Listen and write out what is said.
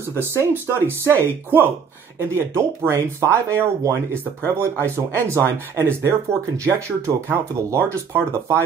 Of the same study say, quote, in the adult brain, 5AR1 is the prevalent isoenzyme and is therefore conjectured to account for the largest part of the